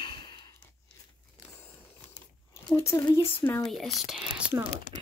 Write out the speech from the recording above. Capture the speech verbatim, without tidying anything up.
What's the least smelliest? Smell it.